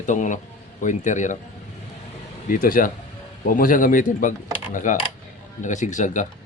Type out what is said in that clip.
Itong ano, pointer yan. Dito siya. Huwag mo siyang gamitin pag nakasigsag ka.